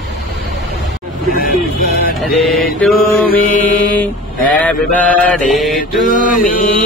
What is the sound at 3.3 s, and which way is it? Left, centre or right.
Mantra, left.